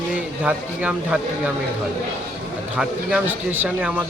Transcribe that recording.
ধাত্রীগ্রামে ঘরে। আর ধাত্রীগ্রাম স্টেশনে আমাদের।